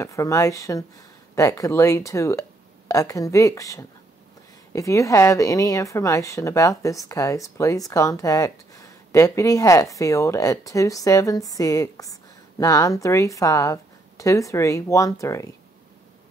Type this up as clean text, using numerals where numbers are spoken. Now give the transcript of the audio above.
Information that could lead to a conviction. If you have any information about this case, please contact Deputy Hatfield at 276-935-2313.